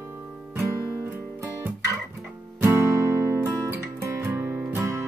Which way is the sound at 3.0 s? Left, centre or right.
Right.